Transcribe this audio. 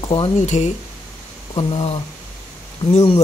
Có như thế. Còn như người.